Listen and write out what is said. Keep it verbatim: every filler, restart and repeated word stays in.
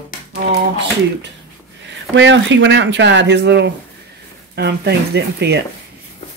Oh, shoot. Well, he went out and tried. His little um, things didn't fit.